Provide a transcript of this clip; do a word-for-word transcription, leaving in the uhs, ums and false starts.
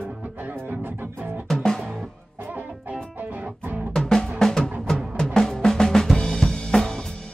(no speech)